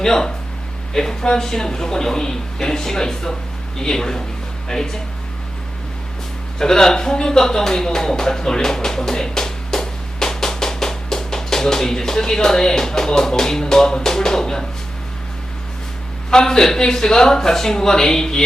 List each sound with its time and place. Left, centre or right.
0.0 s speech: centre
6.6 s speech: centre
16.3 s speech: centre